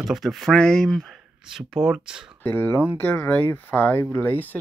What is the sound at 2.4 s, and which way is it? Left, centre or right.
Speech, left.